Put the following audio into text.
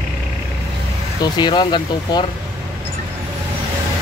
20 hanggang 24.